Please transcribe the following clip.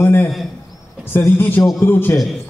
Române să ridice o cruce.